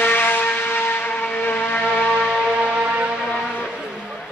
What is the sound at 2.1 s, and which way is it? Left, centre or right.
Siren, centre.